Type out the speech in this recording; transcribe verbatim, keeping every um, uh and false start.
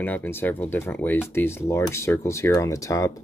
Up in several different ways. These large circles here on the top.